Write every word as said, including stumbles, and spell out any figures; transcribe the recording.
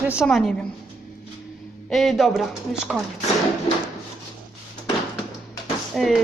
Sama nie wiem. Yy, dobra, już koniec. Yy,